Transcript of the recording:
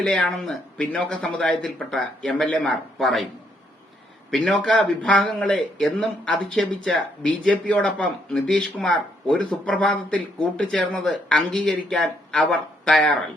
വിലയാണെന്ന് പിന്നോക്ക സമുദായത്തിൽപ്പെട്ട MLA-മാർ പറയുന്നു. പിന്നോക്ക വിഭാഗങ്ങളെ എന്നും അധിക്ഷേപിച്ച BJPയോടൊപ്പം നിതീഷ് കുമാർ ഒരു സുപ്രഭാതത്തിൽ കൂട്ടുചേർന്നത് അംഗീകരിക്കാൻ അവർ തയ്യാറല്ല.